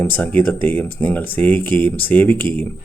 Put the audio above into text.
സംഗീതത്തെയും നിങ്ങൾ സ്നേഹിക്കുകയും സേവിക്കുകയും.